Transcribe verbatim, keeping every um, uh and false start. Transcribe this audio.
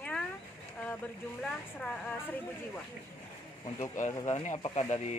Berjumlah seribu jiwa. Untuk uh, sasaran ini apakah dari